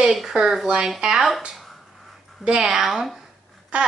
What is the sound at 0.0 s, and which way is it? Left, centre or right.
Speech, centre.